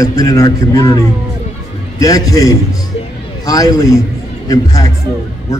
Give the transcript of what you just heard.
Has been in our community for decades, highly impactful.